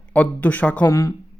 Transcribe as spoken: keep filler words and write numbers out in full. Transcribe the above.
অদ্যশাখম।